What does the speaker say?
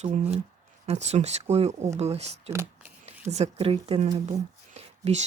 Суми, над Сумською областю. Закрите небо. Більше.